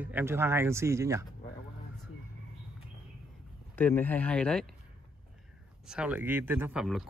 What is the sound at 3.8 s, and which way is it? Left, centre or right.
Speech, centre.